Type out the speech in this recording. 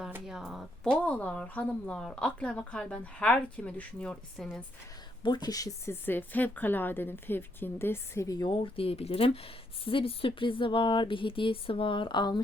Ya boğalar, hanımlar, aklen ve kalben her kimi düşünüyor iseniz bu kişi sizi fevkaladenin fevkinde seviyor diyebilirim. Size bir sürprizi var, bir hediyesi var, almış.